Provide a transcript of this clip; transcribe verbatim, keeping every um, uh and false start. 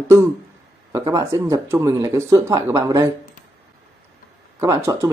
Tư và các bạn sẽ nhập cho mình là cái số điện thoại của bạn vào đây. Các bạn chọn cho mình.